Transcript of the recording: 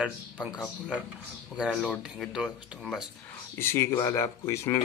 पंखा, कूलर वगैरह लोड देंगे दोस्तों। बस इसी के बाद आपको इसमें।